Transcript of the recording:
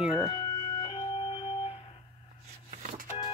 Here.